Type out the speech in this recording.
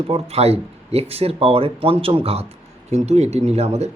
পাওয়ার 5, এক্সের পাওয়ারে পঞ্চম ঘাত, কিন্তু এটি নিলে আমাদের।